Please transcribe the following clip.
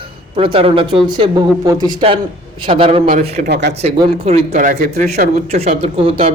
প্রতারণা চলছে, বহু প্রতিষ্ঠান সাধারণ মানুষকে ঠকাচ্ছে। গোল্ড খরিদ করার ক্ষেত্রে সর্বোচ্চ সতর্ক হতে হবে।